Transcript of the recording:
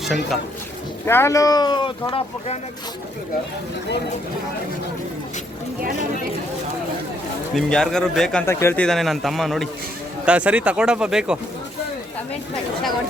ಶಂಕ. चलो थोड़ा पकाने। ನಿಮ್ಗೆ ಯಾರಿಗಾರು ಬೇಕಂತ ಕೇಳ್ತಿದ್ದಾನೆ ನನ್ನ ತಮ್ಮ ನೋಡಿ. ಸರಿ ತಗೊಡಪ್ಪ ಬೇಕು. ಕಮೆಂಟ್ ಮಾಡಿ.